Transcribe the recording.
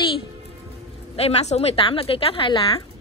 Đây mã số 18 là cây cát hai lá.